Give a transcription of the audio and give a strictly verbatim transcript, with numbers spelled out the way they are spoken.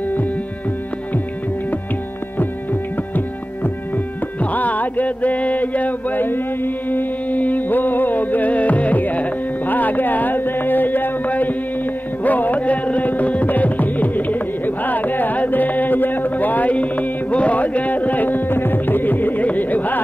ಭಾಗದೇಯ Y Bhoga ಭಾಗದೇಯ Y ಭೋಗರಂಗ Shri ಭಾಗದೇಯ Y ಭೋಗರಂಗ Shri.